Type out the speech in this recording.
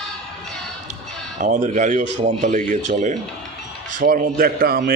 আমাদের গাড়িও সমান তালে এগিয়ে চলে। সবার মধ্যে একটা আমেজ।